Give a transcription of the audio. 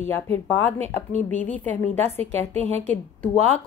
दिया। फिर बाद में अपनी बीवी फहमीदा से कहते हैं कि दुआ।